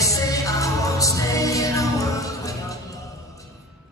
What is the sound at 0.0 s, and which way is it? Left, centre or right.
Music, centre.